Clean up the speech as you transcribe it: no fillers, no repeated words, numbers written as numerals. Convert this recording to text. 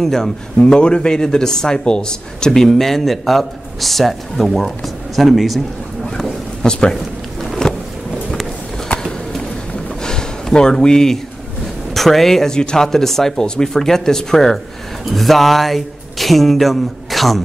Kingdom motivated the disciples to be men that upset the world. Is that amazing? Let's pray. Lord, we pray as you taught the disciples. We forget this prayer. Thy kingdom come.